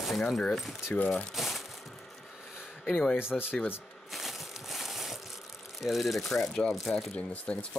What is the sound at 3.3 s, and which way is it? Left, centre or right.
Speech, centre.